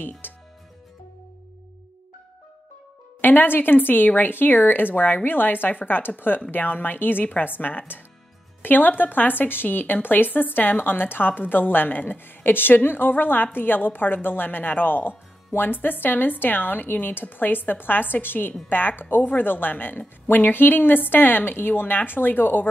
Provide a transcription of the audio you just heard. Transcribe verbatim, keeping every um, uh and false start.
And as you can see right here is where I realized I forgot to put down my EasyPress mat. Peel up the plastic sheet and place the stem on the top of the lemon. It shouldn't overlap the yellow part of the lemon at all. Once the stem is down, you need to place the plastic sheet back over the lemon. When you're heating the stem, you will naturally go over